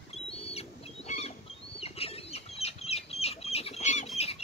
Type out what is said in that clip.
(no speech)